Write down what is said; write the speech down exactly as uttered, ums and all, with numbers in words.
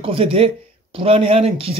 것에 대해 불안해하는 기세.